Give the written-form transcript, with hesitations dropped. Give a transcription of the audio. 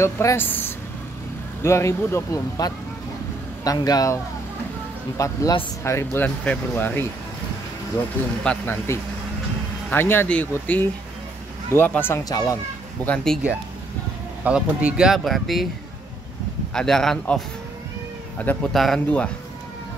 Pilpres 2024 tanggal 14 hari bulan Februari 24 nanti hanya diikuti dua pasang calon, bukan tiga. Kalaupun tiga berarti ada run off, ada putaran dua.